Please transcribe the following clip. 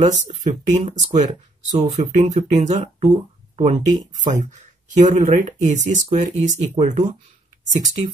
Plus 15 square. So 15 15 are 225. Here we'll write AC square is equal to 64.